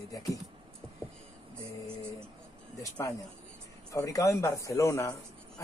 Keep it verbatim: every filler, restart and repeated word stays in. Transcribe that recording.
De aquí, de, de España. Fabricado en Barcelona.